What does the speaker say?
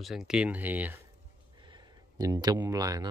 Musang King thì nhìn chung là nó.